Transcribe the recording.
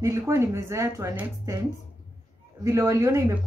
Nilikuwa nimezoea to an extent, vile waliona imekuwa.